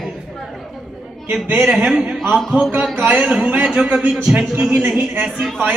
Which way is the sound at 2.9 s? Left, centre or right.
Right.